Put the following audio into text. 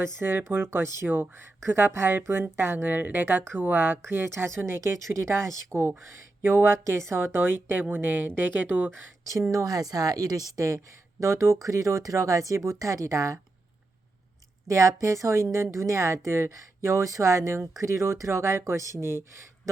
것을 볼 것이요 그가 밟은 땅을 내가 그와 그의 자손에게 주리라 하시고 여호와께서 너희 때문에 내게도 진노하사 이르시되 너도 그리로 들어가지 못하리라. 내 앞에 서 있는 눈의 아들 여호수아는 그리로 들어갈 것이니.